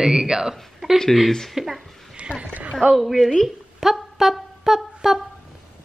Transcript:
There you go. Cheese. Oh, really? Pop, pop, pop, pop.